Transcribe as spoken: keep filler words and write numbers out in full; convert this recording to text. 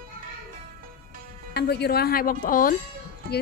បានរួចរាល់ហើយបងប្អូន។